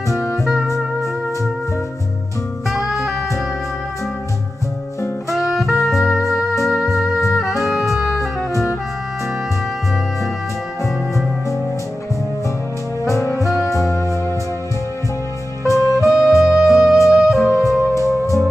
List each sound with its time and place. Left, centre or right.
0.1 s music: centre
2.7 s saxophone: centre
5.3 s music: centre
13.0 s saxophone: left
13.7 s music: left
15.7 s music: left
17.1 s music: centre
17.4 s music: left